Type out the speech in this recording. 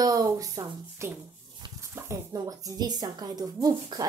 Something. But I don't know what is this, some kind of book.